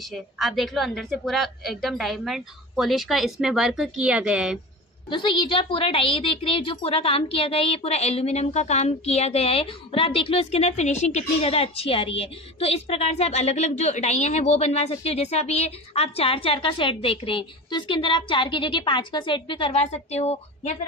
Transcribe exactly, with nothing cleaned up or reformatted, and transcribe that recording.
आप देख लो अंदर से पूरा एकदम डायमंड पॉलिश का इसमें वर्क किया गया है। दोस्तों ये जो आप पूरा डाई देख रहे हैं, जो पूरा काम किया गया है, ये पूरा एल्यूमिनियम का काम किया गया है। और आप देख लो इसके अंदर फिनिशिंग कितनी ज़्यादा अच्छी आ रही है। तो इस प्रकार से आप अलग अलग जो डाइयाँ हैं वो बनवा सकते हो। जैसे अब ये आप चार चार का सेट देख रहे हैं तो इसके अंदर आप चार की जगह पाँच का सेट भी करवा सकते हो, या फिर।